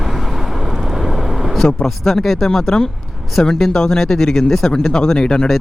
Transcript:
So ప్రస్తుతానికైతే మాత్రం 17,000 అయితే తిరిగింది, 17,800.